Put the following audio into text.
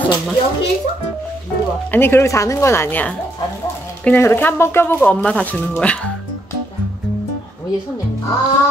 엄마. 여기서? 아니, 그리고 자는 건 아니야. 자는 거 아니야. 그냥 그렇게 한번 껴보고 엄마 다 주는 거야. 왜 손 내밀어? 아.